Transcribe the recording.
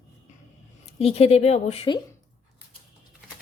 লিখে দেবে অবশ্যই।